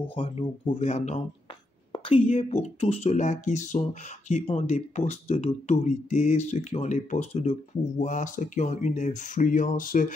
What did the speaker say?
Nos gouvernants. Priez pour tous ceux-là qui ont des postes d'autorité, ceux qui ont les postes de pouvoir, ceux qui ont une influence.